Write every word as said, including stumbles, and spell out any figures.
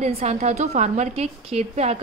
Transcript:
इंसान था जो फार्मर के खेत पे आकर।